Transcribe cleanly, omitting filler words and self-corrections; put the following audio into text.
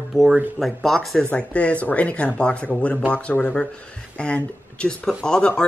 Board like boxes like this, or any kind of box, like a wooden box or whatever, and just put all the art.